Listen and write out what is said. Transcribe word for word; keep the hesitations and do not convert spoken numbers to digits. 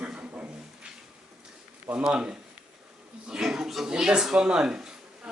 Компанія. В Панамі. Є, Він десь в Панамі.